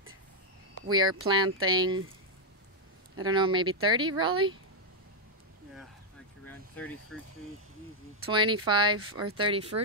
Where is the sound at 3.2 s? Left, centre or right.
Centre.